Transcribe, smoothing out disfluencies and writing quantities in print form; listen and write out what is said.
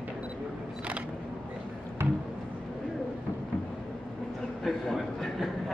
Pick one.